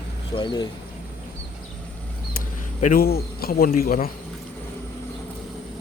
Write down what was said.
สวยเลย ไปดูข้างบนดีกว่าเนาะ